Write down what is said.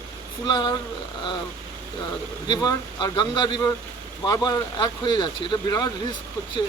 ফুলাহার river আর Ganga river বারবার এক হয়ে যাচ্ছে, এটা বিরাট রিস্ক হচ্ছে।